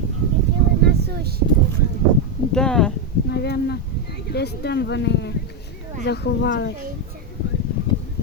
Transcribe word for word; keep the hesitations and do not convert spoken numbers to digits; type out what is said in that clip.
Хотіли на суші. Да. Навірно, десь там вони заховались.